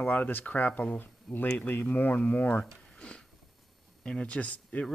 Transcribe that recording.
A lot of this crap lately, more and more, and it